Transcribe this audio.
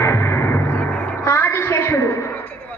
ఆదిశేషుడు.